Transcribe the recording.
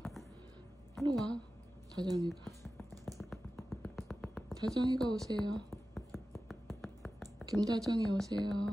일로 와. 다정이가. 다정이가 오세요. 김다정이 오세요.